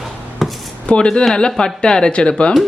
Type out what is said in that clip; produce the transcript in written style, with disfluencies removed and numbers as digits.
போட்டுட்டு நல்லா பட்டை அரைச்செடுப்போம்.